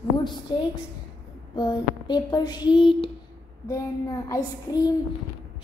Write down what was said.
Wood sticks, paper sheet, then ice cream.